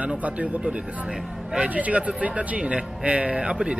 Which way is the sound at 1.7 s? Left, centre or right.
Right.